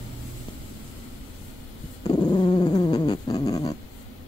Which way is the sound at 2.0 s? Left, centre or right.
Centre.